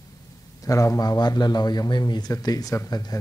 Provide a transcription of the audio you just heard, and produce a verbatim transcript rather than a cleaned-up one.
ถ้าเรามาวัดแล้วเรายังไม่มีสติสัมปชัญ